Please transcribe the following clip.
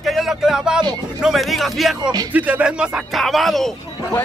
Que ya lo he clavado. No me digas viejo si te ves más acabado.